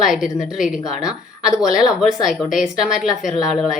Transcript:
ആയിട്ടിരുന്നിട്ട് reading കാണുക. അതുപോലെ lovers ആയിക്കോട്ടെ, extra marital affair ഉള്ള ആളുകളായിക്കോട്ടെ.